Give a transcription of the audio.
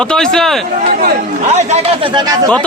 কত হয়েছে? কত?